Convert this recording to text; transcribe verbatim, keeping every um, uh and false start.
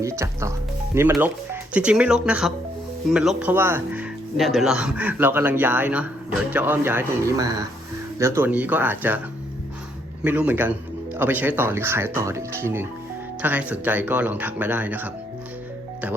นี้จัดต่อ นี่มันรกจริง ๆ ไม่รกนะครับ มันรกเพราะว่าเนี่ยเดี๋ยวเราเรากำลังย้ายเนาะเดี๋ยวจะอ้อมย้ายตรงนี้มา แล้วตัวนี้ก็อาจจะ ไม่รู้เหมือนกัน เอาไปใช้ต่อหรือขายต่ออีกทีหนึ่งถ้าใครสนใจก็ลองทักมาได้นะครับ